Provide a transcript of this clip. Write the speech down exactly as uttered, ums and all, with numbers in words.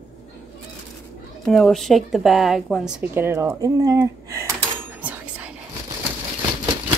And then we'll shake the bag once we get it all in there. I'm so excited.